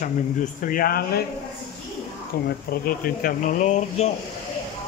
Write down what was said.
Industriale come prodotto interno lordo.